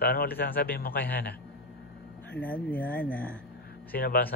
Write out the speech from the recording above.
Ano ulit ang sabihin mo kay Hana? I love you, Hana. Sino ba?